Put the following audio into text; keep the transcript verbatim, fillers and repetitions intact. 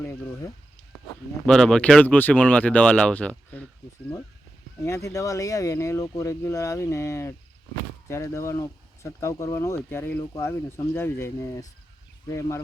Agro છે. બરાબર, ખેડૂત કૃષિ મોલમાંથી દવા લાવો છો. ખેડૂત કૃષિ મોલ, અહીંયાથી દવા લઈ આવીએ અને એ લોકો રેગ્યુલર આવીને જ્યારે દવાનો છંટકાવ કરવાનો હોય ત્યારે એ લોકો આવીને સમજાવી જાય ને સ્પ્રે મારવા.